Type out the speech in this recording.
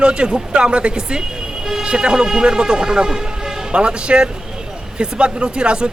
যে রূপটা আমরা দেখেছি সেটা হলো গুমের মতো ঘটনাগুলো। বাংলাদেশের ফেসিবাদ বিরোধী রাজনৈতিক।